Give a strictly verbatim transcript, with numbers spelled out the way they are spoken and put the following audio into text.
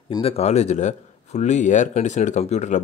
இந்த காலேஜில் fully air conditioned computer.